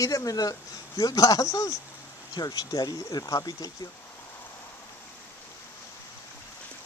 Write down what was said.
Them in the field glasses? Here, should Daddy and Poppy take you?